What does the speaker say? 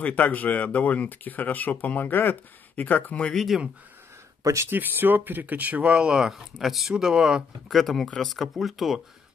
И также довольно-таки хорошо помогает. И как мы видим, почти все перекочевало отсюда к этому краскопульту.